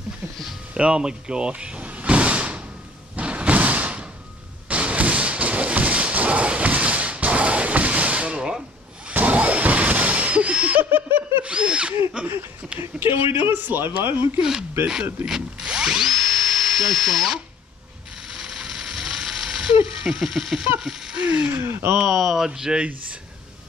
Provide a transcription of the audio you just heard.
Oh my gosh. Is that alright? Can we do a slow-mo? Look how bent that thing is. Go slower. Oh, jeez.